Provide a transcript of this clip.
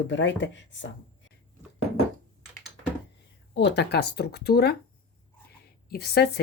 Вибирайте сам. Отака структура. І все це.